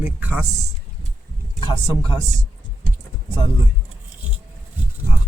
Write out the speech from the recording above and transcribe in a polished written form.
मी खास खासम खास चाललोय. हा.